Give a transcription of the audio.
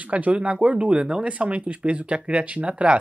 Ficar de olho na gordura, não nesse aumento de peso que a creatina traz.